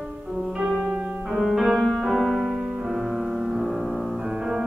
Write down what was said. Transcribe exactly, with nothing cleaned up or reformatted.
(no speech)